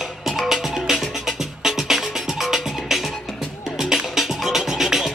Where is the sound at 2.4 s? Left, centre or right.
Centre.